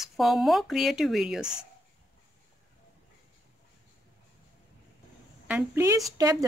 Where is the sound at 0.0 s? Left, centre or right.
Centre.